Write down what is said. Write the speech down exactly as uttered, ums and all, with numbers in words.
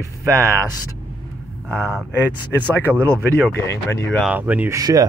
Fast. Um, it's, it's like a little video game when you, uh, when you shift.